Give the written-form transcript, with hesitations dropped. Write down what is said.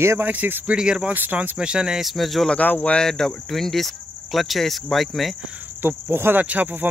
ये bike 6 speed gear box transmission है, इसमें जो लगा हुआ है twin disc clutch है इस बाइक में, तो बहुत अच्छा परफॉर्मेंस।